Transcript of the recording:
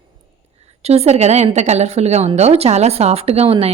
చూసారు కదా ఎంత కలర్ఫుల్గా ఉందో, చాలా సాఫ్ట్గా ఉన్నాయి.